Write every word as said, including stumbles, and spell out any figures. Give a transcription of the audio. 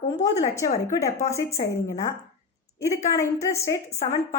ஒம்பது லட்சம் வரைக்கும் டெபாசிட் செய்கிறீங்கன்னா இதுக்கான interest rate seven.